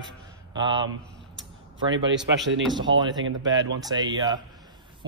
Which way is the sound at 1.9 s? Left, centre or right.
Right.